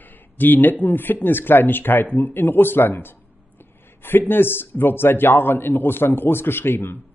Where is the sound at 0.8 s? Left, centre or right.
Left.